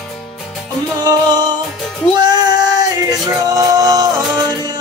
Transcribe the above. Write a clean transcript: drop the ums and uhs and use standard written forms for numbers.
I'm always running.